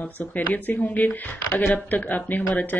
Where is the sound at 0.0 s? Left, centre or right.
Left.